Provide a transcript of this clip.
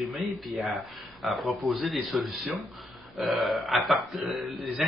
Puis à proposer des solutions. Les